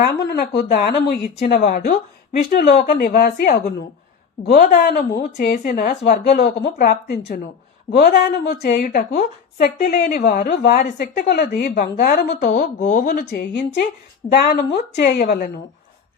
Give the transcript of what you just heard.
బ్రాహ్మణునకు దానము ఇచ్చినవాడు విష్ణులోక నివాసి అగును. గోదానము చేసిన స్వర్గలోకము ప్రాప్తించును. గోదానము చేయుటకు శక్తి లేని వారు వారి శక్తి కొలది బంగారముతో గోవును చేయించి దానము చేయవలెను.